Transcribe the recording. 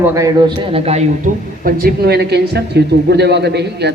વગાડ્યો છે અને ગાયું હતું, પણ જીભનું એને કેન્સર થયું હતું. ગુરુદેવ આગળ બેસી ગયા.